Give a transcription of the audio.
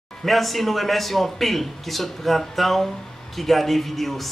Mèsi, nou remèsye w anpil ki sot pran tan w ki gade videyo.